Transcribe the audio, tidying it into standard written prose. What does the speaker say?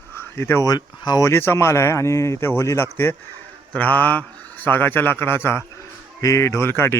इथे हा होलीचा माल आहे आणि इथे होली लागते. तर हा सागाच्या लाकडाचा ही ढोलकाठी.